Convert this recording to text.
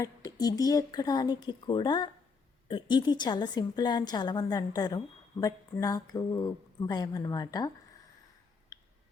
But ఇది ఎక్కడానికి కూడా ఇది చాలా సింపుల్ అని చాలామంది అంటారు, బట్ నాకు భయం అన్నమాట.